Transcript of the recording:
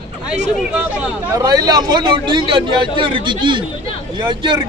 Na Raila Amolo Odinga ni achie Riggy G. Ni achie.